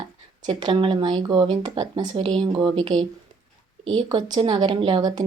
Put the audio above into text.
ചിത്രങ്ങളുമായി ഗോവിന്ദ് പത്മസൂര്യയും ഗോപികയും. ഈ കൊച്ചു നഗരം ലോകത്തിന്റെ.